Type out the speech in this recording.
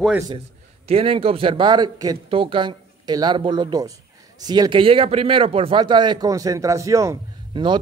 Jueces tienen que observar que tocan el árbol los dos. Si el que llega primero por falta de concentración no